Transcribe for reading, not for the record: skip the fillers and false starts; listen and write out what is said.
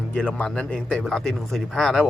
เยอรมันนั่นเองเตะเวลาตี 1:45นะ